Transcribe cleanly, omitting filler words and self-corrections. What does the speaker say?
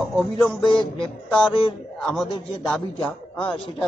অবিলম্বে গ্রেপ্তারের আমাদের যে দাবিটা, সেটা।